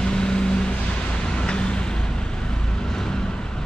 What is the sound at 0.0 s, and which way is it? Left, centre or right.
Vehicle, left.